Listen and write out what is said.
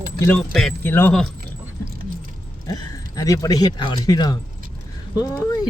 ກິໂລ 8 กิโล อันนี้บ่ได้เฮ็ดเอาเด้พี่น้อง โอ้ย